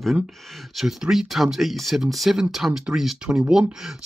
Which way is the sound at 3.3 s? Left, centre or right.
Centre.